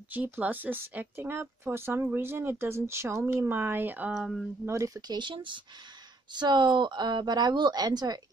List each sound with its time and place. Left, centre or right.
0.1 s speech: right
4.1 s a sound: centre
4.6 s speech: right
5.0 s speech: right
6.3 s speech: right